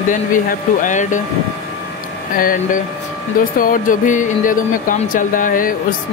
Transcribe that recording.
Then we have to add. And दोस्तों और जो भी इंडिया रूम में काम चल रहा है उस।